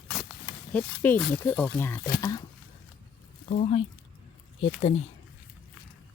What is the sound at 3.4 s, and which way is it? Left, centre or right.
Speech, left.